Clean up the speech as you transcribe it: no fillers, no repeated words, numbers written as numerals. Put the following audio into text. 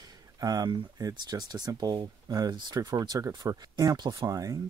It's just a simple, straightforward circuit for amplifying.